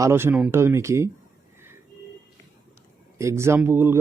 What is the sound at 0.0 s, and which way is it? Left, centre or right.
Speech, centre.